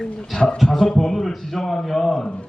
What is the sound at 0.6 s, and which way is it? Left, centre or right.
Speech, centre.